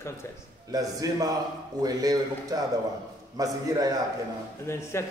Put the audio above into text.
Context. Lazima uelewe muktadha wake, mazingira yake na And then second.